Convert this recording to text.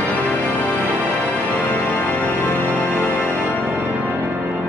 (no speech)